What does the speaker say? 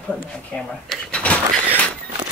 Put me on camera.